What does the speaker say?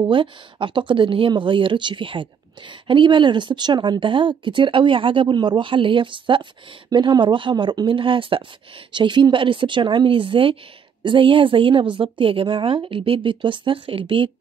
هو أعتقد ان هي ما غيرتش فيه حاجة. هنيجي بقى لل reception، عندها كتير قوي عجبوا المروحة اللي هي في السقف، منها مروحة منها سقف. شايفين بقى ال reception عامل إزاي؟ زيها زينا بالظبط يا جماعة. البيت بيتوسخ، البيت.